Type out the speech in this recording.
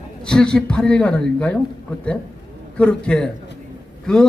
78일간인가요? 그때? 그렇게 그